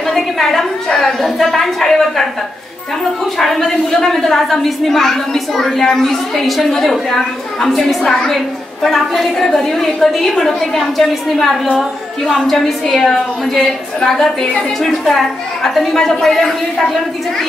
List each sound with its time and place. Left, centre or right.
0.0 s a woman's voice: centre
3.3 s a woman's voice: centre